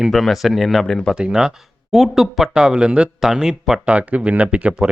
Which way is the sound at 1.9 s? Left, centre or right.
Centre.